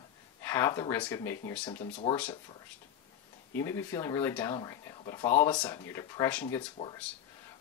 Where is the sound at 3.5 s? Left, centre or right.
Centre.